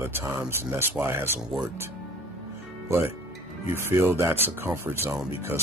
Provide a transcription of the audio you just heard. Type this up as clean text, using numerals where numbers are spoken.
Of times, and that's why it hasn't worked. But you feel that's a comfort zone because